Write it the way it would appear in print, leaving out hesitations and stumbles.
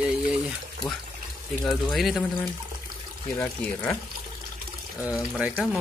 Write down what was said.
Iya. Wah, tinggal dua ini teman-teman. Kira-kira mereka mau